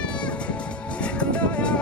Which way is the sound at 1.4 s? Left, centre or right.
Left.